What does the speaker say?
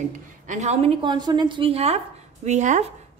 And how many consonants we have? We have